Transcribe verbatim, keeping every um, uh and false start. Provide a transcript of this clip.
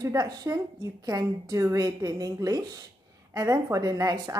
Introduction, you can do it in English. And then for the next